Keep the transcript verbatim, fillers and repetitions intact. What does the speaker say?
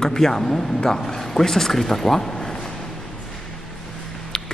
Capiamo da questa scritta qua.